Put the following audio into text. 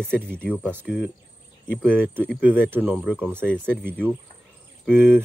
Cette vidéo parce que ils peuvent être nombreux comme ça et cette vidéo peut